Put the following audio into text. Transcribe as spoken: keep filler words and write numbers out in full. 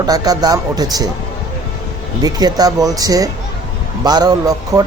টাকা দাম উঠেছে। বিক্রেতা বলছে, বারো লক্ষ।